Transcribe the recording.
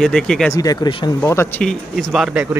ये देखिए कैसी डेकोरेशन, बहुत अच्छी इस बार डेकोरेशन।